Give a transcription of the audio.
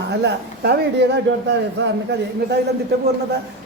അല്ല, ആ വീഡിയോ കാട്ടി കൊടുത്താൽ സാറിന് കളി. എന്നിട്ട് അതിലെന്തിട്ട് പൂർണ്ണത?